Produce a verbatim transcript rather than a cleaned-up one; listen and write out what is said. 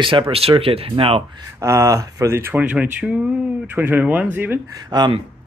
Separate circuit now uh, for the twenty twenty-two, twenty twenty-ones even. Um,